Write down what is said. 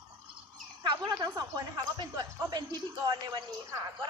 ค่ะพวกเราทั้งสองคนนะคะก็เป็นพิธีกรในวันนี้ค่ะก็